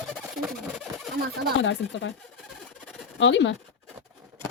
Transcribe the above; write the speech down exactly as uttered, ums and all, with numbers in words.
Ama sabah. Ama dersin bu sefer. Ağlayayım mı?